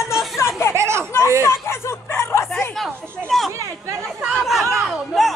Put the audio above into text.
No saque, no saque su perro así. No, mira, el perro está amarrado. No.